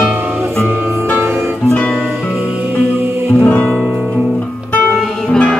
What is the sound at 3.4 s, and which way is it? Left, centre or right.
Music, left.